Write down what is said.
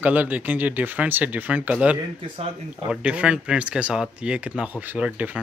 Colour देखें जी, different से different colour ये इनके साथ इनका और डिफरेंट प्रिंट्स के साथ। ये कितना खूबसूरत डिफरेंट।